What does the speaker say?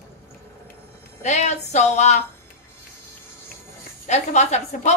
There's Sora. That's the part I'm supposed.